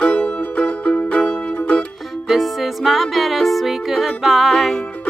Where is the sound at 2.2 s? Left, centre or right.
Centre.